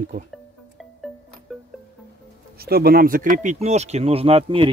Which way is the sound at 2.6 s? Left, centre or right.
Right.